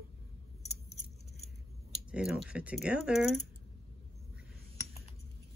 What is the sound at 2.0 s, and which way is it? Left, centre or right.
Speech, centre.